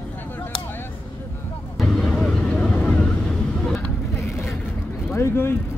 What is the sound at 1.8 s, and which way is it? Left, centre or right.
Vehicle, centre.